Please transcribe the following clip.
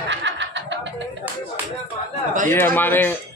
ये हमारे।